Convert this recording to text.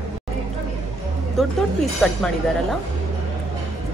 ದೊಡ್ಡ ದೊಡ್ಡ piece cut ಮಾಡಿದಾರಲ್ಲ.